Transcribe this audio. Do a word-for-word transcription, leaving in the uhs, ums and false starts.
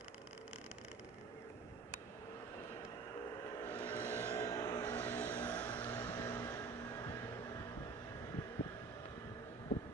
(no speech)